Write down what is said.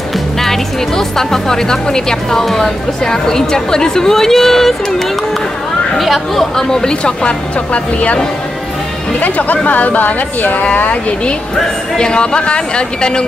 Nah, di sini tuh stand favorit aku nih tiap tahun. Terus yang aku incar tuh ada semuanya, seneng banget. Ini aku mau beli coklat, coklat Lion. Ini kan coklat mahal banget ya. Jadi ya nggak apa-apa kan kita nunggu.